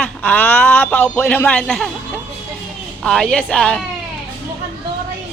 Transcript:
Ah, paupo naman. Ah, yes ah. Mukhang Dora yung